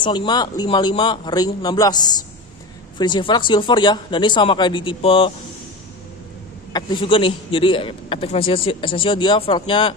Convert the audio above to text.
05 55 ring 16. Finishing velg silver ya, dan ini sama kayak di tipe Active juga nih. Jadi Active Essential dia velgnya